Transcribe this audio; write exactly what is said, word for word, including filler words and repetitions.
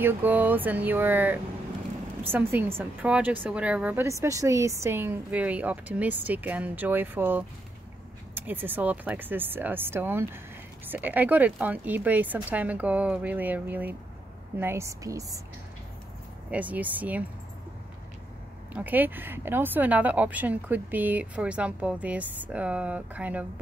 Your goals and your something, some projects or whatever, but especially staying very optimistic and joyful. It's a solar plexus uh, stone. So I got it on eBay some time ago. Really a really nice piece, as you see. Okay, and also another option could be, for example, this uh, kind of